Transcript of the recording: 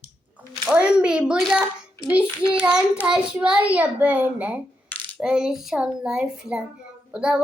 Oyun bir burada bir sürü yani taş var ya böyle. Böyle çallar falan. Bu da.